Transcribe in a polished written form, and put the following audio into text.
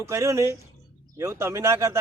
કર્યું ને એવું તમે ના કરતા.